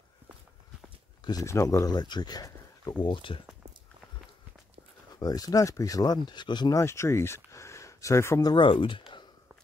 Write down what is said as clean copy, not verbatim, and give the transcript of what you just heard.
Because it's not got electric, it's got water. But it's a nice piece of land. It's got some nice trees. So from the road,